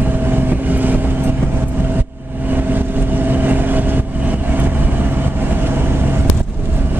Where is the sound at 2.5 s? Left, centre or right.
Right.